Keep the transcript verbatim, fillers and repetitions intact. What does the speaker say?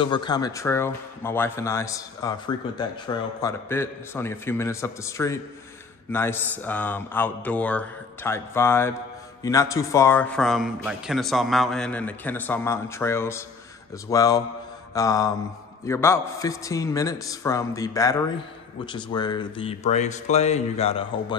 Silver Comet Trail. My wife and I uh, frequent that trail quite a bit. It's only a few minutes up the street. Nice um, outdoor type vibe. You're not too far from like Kennesaw Mountain and the Kennesaw Mountain Trails as well. Um, you're about fifteen minutes from the Battery, which is where the Braves play, and you got a whole bunch.